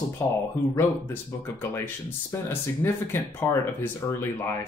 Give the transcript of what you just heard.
Paul, who wrote this book of Galatians, spent a significant part of his early life